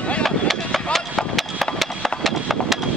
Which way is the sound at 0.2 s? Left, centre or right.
Centre.